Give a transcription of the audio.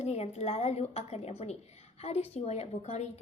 Yang telah lalu akan diampuni. Hadis riwayat Bukhari.